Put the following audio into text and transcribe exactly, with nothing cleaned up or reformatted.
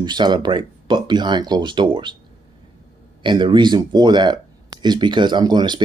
Celebrate, but behind closed doors. And the reason for that is because I'm gonna spend